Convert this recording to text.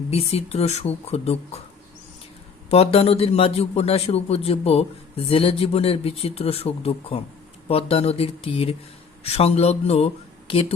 বিচিত্র সুখ দুঃখ। পদ্মা নদীর মাঝি উপন্যাসের উপজীব্য জেলে জীবনের বিচিত্র সুখ দুঃখ। পদ্মা নদীর তীর সংলগ্ন কেতু।